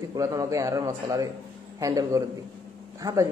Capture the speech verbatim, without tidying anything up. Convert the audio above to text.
কুলা তোমাকে আর মশলারে হ্যান্ডেল করে দি। হাতা।